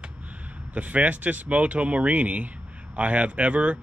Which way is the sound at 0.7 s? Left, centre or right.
Right.